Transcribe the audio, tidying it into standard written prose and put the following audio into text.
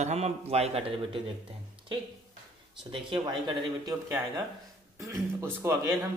और हम अब y का डेरिवेटिव देखते हैं, ठीक। सो देखिए y का डेरिवेटिव अब क्या आएगा, उसको अगेन हम।